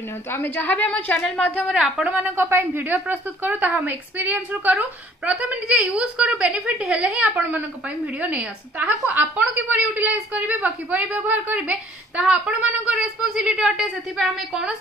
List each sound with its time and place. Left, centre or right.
0.3 s a woman's voice: left
1.7 s a woman's voice: centre
2.1 s a woman's voice: right; by 14.8 s centre